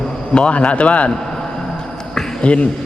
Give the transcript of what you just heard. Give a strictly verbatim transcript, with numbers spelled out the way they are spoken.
บ่หั่นละแต่ว่า เห็น